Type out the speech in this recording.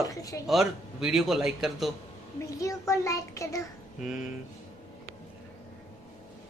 और वीडियो को लाइक कर दो। वीडियो को लाइक कर दो।